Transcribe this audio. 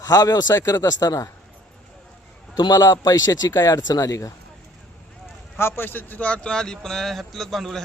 हा व्यवसाय करत असताना तुम्हाला पैशाची काही अडचण आली का? हा, पैशाची तो अडचण आली, पण ह्यातलंच भांडवल.